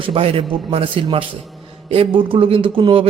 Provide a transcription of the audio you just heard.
বাইরে বুট মানে সিল মারছে। এই বুটগুলো কিন্তু কোনোভাবে।